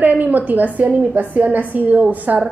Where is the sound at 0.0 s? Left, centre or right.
Right.